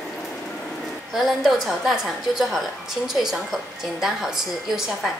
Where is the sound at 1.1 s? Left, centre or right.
Centre.